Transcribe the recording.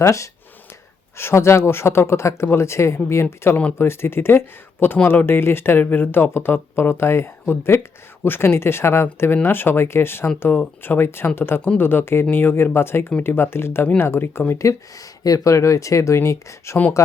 দাস। সজাগ ও সতর্ক থাকতে বলেছে বিএনপি চলমান পরিস্থিতিতে। প্রথম আলো ডেইলি স্টারের বিরুদ্ধে অপতৎপরতায় উদ্বেগ। উস্কানিতে সাড়া দেবেন না, সবাই শান্ত থাকুন। দুদকে নিয়োগের বাছাই কমিটি বাতিলের দাবি নাগরিক কমিটির। এরপরে রয়েছে দৈনিক সমকাল।